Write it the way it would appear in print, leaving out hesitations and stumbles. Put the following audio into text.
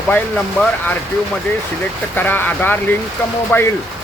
Mobile number RTOमध्ये select करा, आधार link mobile.